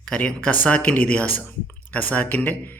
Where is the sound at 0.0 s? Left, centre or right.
Centre.